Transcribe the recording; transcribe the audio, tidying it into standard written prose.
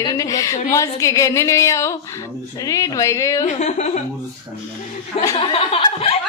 हेर्नु नि, मस्केको हेर्नु नि, यहाँ रेड भइगयो।